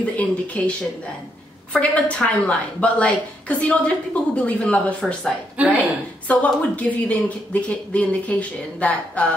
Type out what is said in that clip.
The indication then? Forget the timeline, but like, because you know, there's people who believe in love at first sight, right? So what would give you the indication that